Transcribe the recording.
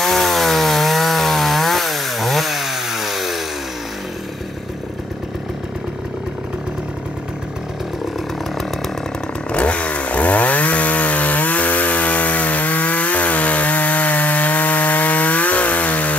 (no speech)